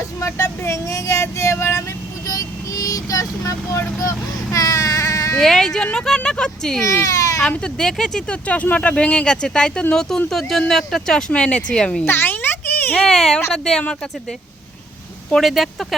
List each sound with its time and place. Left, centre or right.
0.2 s vehicle: left
2.2 s vehicle: left
4.5 s baby cry: left
5.4 s speech: centre
6.8 s speech: left
7.4 s speech: centre
12.0 s a sound: left
13.0 s speech: centre
15.3 s speech: centre